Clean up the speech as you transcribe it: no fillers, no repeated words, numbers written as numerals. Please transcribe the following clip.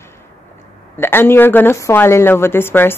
And you're gonna fall in love with this person.